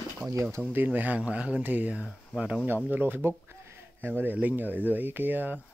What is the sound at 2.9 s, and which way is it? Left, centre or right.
Speech, right.